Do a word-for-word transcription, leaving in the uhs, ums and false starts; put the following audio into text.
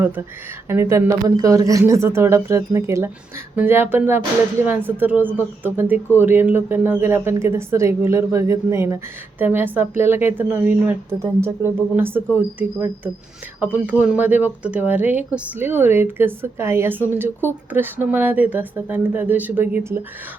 होता आणि त्यांना पण कवर करण्याचा थोडा प्रयत्न केला. म्हणजे आपण आपल्यातली माणसं तर रोज बघतो, पण ते कोरियन लोकांना वगैरे आपण कधी असं रेग्युलर बघत नाही ना, त्यामुळे असं आपल्याला काही तर नवीन वाटतं, त्यांच्याकडे बघून असं कौतुक वाटतं. आपण फोनमध्ये बघतो तेव्हा अरे हे कसले गोरे आहेत, कसं काय, असं म्हणजे खूप प्रश्न मनात येत असतात. आणि त्या दिवशी बघितलं.